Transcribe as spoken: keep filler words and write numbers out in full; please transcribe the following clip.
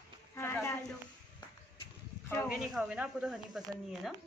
हाँ, डाल दो। खाओगे नहीं खाओगे ना, आपको तो हनी पसंद नहीं है ना।